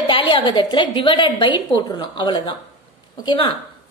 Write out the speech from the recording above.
Tally ஆகாத இடத்துல divided by போட்டுருணும், அவ்வளவுதான். ஓகேவா?